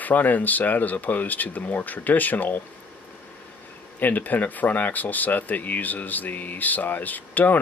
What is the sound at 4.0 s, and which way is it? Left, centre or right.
Speech, left.